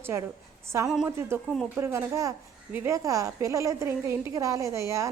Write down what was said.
వచ్చాడు. సాంబమూర్తి దుఃఖం ముప్పురుగనగా వివేక, పిల్లలిద్దరు ఇంకా ఇంటికి రాలేదయ్యా.